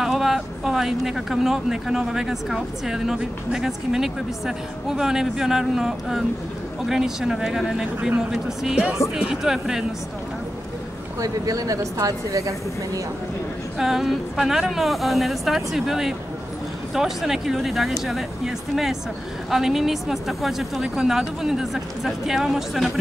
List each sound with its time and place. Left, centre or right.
0.0 s speech: centre
11.1 s a woman's voice: right
13.7 s speech: centre